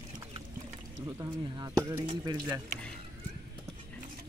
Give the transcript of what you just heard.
তো আমি হাতে করে ফেলে।